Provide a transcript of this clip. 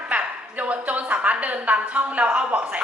แบบโจรสามารถเดินตามช่องแล้วเอาเบาะแส